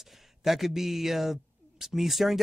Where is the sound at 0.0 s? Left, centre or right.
Centre.